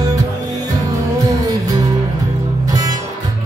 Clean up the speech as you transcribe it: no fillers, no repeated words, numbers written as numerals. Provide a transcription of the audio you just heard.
(no speech)